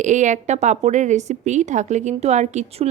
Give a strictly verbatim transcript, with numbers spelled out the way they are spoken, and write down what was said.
এই একটা পাঁপড়ের রেসিপি থাকলে কিন্তু আর কিচ্ছু।